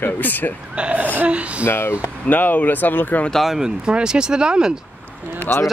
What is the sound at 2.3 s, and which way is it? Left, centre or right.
Speech, left.